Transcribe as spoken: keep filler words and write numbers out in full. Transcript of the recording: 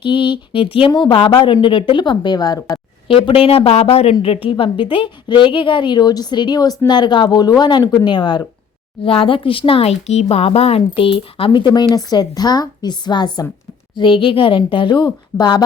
కి నిత్యము బాబా రెండు రొట్టెలు పంపేవారు. ఎప్పుడైనా బాబా రెండు రొట్టెలు పంపితే రేగే గారు ఈరోజు షిరిడి వస్తున్నారు కాబోలు అని అనుకునేవారు. రాధాకృష్ణ ఆయికి బాబా అంటే అమితమైన శ్రద్ధ, విశ్వాసం. రేగే గారు అంటారు, బాబా.